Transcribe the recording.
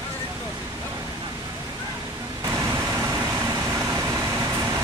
(no speech)